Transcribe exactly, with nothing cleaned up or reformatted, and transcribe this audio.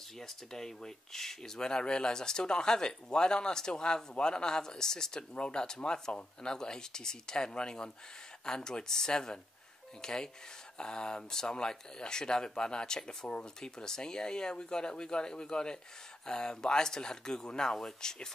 Yesterday, which is when I realized I still don't have it. Why don't I still have, why don't I have Assistant rolled out to my phone? And I've got H T C ten running on Android seven. Okay, um, so I'm like, I should have it by now. I checked the forums, people are saying, yeah, yeah, we got it, we got it, we got it. Um, but I still had Google Now, which if